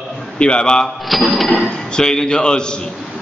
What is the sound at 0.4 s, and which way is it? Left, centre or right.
Speech, centre.